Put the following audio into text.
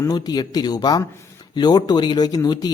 98 രൂപ. ലോട്ട് ഒരു കിലോയ്ക്ക് 100.